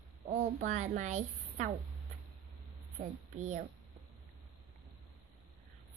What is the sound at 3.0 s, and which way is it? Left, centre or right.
Speech, right.